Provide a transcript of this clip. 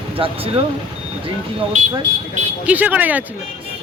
যাচ্ছিল ড্রিঙ্কিং অবস্থায়। কিসে করে যাচ্ছিল?